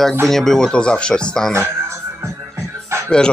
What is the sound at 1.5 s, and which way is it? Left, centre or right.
Music, right.